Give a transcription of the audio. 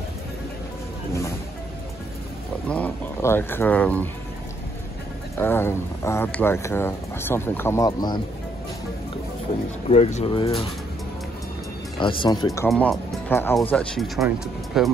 You know. But no, like I had like something come up, man. Got things, Greggs over here. I had something come up. I was actually trying to prepare.